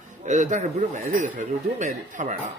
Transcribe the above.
但是不是买这个车，就是都买踏板的。